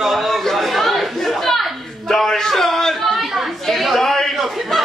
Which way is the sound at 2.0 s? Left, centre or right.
Centre.